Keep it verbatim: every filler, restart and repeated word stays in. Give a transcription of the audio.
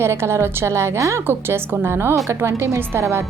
వేరే కలర్ వచ్చేలాగా కుక్ చేసుకున్నాను. ఒక ట్వంటీ మినిట్స్ తర్వాత.